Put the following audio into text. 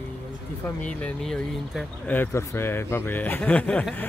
Tifa Milan, io Inter. Perfetto, va bene.